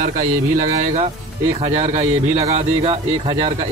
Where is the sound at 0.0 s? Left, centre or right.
Right.